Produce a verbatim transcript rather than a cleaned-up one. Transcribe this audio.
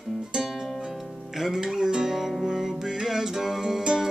And the world will be as one.